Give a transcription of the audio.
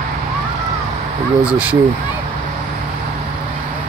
There goes a shoe.